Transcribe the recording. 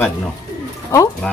No? Oh?